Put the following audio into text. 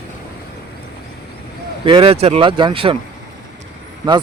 Perecherla junction.